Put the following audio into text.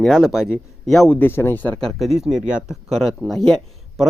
मिळालं पाहिजे या उद्देशाने हे सरकार कधीच निर्यात करत नाही आहे.